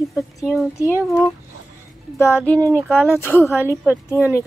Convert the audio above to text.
पत्तियां होती हैं, वो दादी ने निकाला तो खाली पत्तियां निकाल।